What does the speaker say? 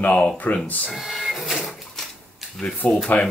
Now prints the full payment.